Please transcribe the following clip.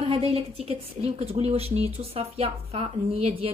هذا الا كنتي كتسالي وكتقولي واش نيتو صافية، فالنيه ديالو.